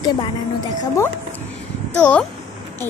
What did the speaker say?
বানানো দেখাবো। তো।